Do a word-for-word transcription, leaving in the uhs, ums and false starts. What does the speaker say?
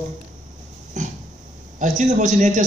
அது தீர்ந்து போச்சு நேற்றே.